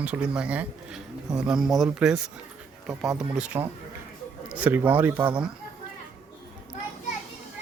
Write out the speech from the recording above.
சொல்லியிருந்தாங்க. அதில் முதல் பிளேஸ் இப்போ பார்த்து முடிச்சிட்டோம். ஸ்ரீ வாரி பாதம்.